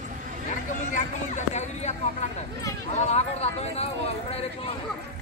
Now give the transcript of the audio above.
వెనక ముందు వెనక ముందు తెగ తిరిగేస్తాం అక్కడంట. అలా రాకూడదు, అర్థమైందా? ఒక డైరెక్షన్లో.